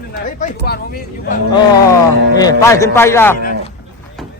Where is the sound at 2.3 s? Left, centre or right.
Centre.